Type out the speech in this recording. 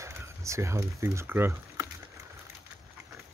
And see how the things grow.